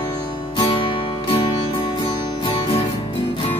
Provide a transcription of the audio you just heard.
(no speech)